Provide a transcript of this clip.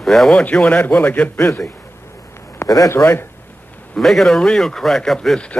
I want you and Atwell to get busy. Now, that's right. Make it a real crack up this time.